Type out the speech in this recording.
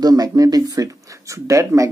The magnetic field. So that